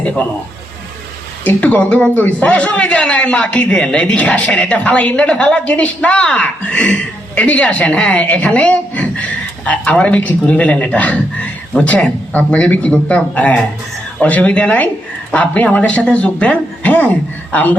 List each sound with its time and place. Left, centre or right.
0.0 s a man's voice: centre
1.5 s a man's voice: centre